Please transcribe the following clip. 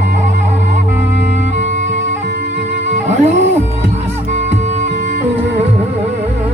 Ayo.